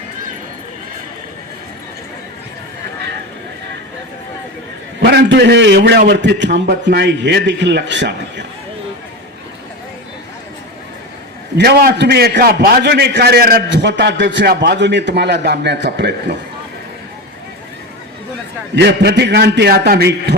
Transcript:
परंतु हे एवढ्यावरती थांबत नाही, हे देखील लक्षात घ्या. जेव्हा तुम्ही एका बाजूने कार्यरत होता, दुसऱ्या बाजूने तुम्हाला दाबण्याचा प्रयत्न होतो. हे प्रतिक्रांती आता मी.